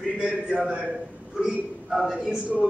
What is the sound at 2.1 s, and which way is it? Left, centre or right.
Speech, right.